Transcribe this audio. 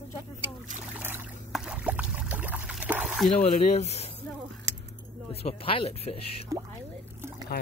Drop your phone. You know what it is? No. It's a pilot fish. A pilot?